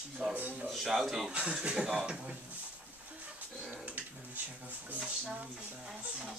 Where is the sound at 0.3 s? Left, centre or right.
Right.